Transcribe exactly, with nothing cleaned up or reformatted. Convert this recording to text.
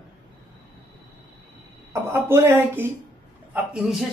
अब आप बोले हैं कि अब इनिशिएशन।